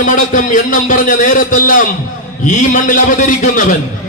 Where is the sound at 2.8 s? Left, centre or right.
Left.